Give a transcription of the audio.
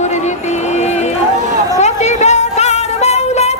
দুর্নীতি। প্রতি বেকার।